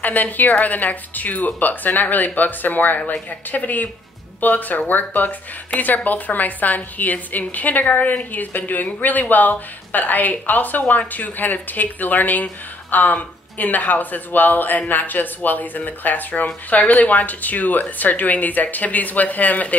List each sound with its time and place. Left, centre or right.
0.0 s speech: left